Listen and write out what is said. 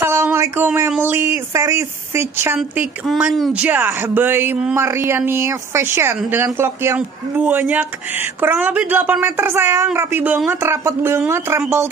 Assalamualaikum Emily, seri si cantik manja by Mariani Fashion dengan clock yang banyak, kurang lebih 8 meter sayang, rapi banget, rapet banget, rempel.